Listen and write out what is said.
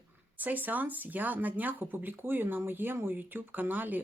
Цей сеанс я на днях опублікую на моєму YouTube каналі.